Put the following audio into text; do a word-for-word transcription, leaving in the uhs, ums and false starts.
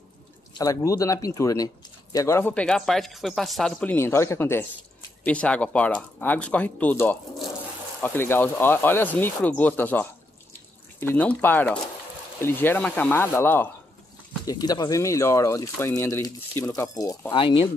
Ela gruda na pintura, né? E agora eu vou pegar a parte que foi passado o polimento. Olha o que acontece. Vê se a água para, ó. A água escorre tudo, ó. Ó que legal. Ó, olha as micro gotas, ó. Ele não para, ó. Ele gera uma camada lá, ó. E aqui dá pra ver melhor, ó, onde foi a emenda ali de cima do capô, ó. A emenda